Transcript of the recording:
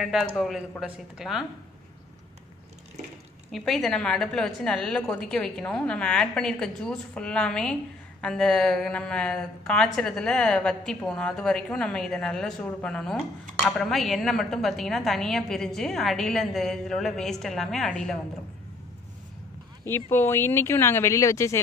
ரெண்டாவது பவுல் இது கூட சேர்த்துக்கலாம். இப்போ இதை நம்ம அடுப்பில் வச்சு நல்லா கொதிக்க வைக்கணும். நம்ம ஆட் பண்ணியிருக்க ஜூஸ் ஃபுல்லாமே அந்த நம்ம காய்ச்சறதுல வற்றி போகணும். அது வரைக்கும் நம்ம இதை நல்லா சூடு பண்ணணும். அப்புறமா எண்ணெய் மட்டும் பார்த்திங்கன்னா தனியாக பிரிஞ்சு அடியில் இந்த இதில் உள்ள வேஸ்ட் எல்லாமே அடியில் வந்துடும். இப்போது இன்றைக்கும் நாங்கள் வெளியில் வச்சு.